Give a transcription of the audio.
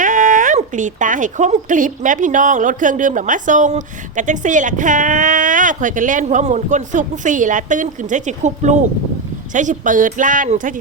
ามกรีดตาให้คมกริบแม่พี่น้องรถเครื่องดื่มน่ะมาส่งก็จังซี่ล่ะค่ะ ข่อยก็แล่นหัวหมุนก้นซุกซี่ล่ะตื่นขึ้นใช้สิคุบลูก ใช้สิเปิดร้านใช้สิ